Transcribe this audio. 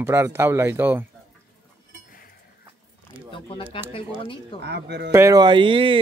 Comprar tablas y todo. Con la casca algo bonito. Ah, pero ahí.